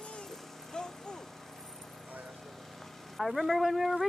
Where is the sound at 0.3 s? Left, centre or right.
Centre.